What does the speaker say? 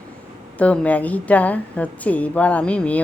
তো ম্যাগিটা হচ্ছে এবার আমি।